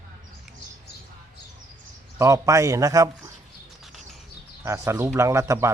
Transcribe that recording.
ต่อไปนะครับ สรุปหลังรัฐบาล